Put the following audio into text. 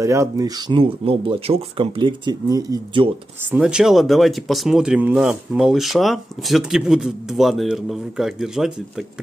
Зарядный шнур, но блочок в комплекте не идет. Сначала давайте посмотрим на малыша. Все-таки буду два, наверное, в руках держать. И так.